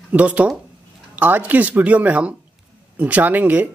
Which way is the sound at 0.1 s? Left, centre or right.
Right.